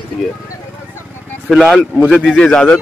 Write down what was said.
है। फिलहाल मुझे दीजिए इजाज़त।